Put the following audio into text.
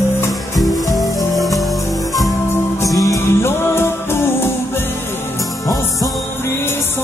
Si l'on pouvait ensemble.